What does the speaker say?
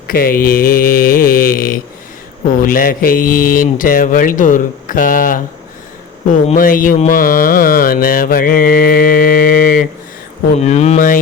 துர்க்கையே. உலகை ஈன்றவள் துர்க்கா உமையுமானவள். உண்மை.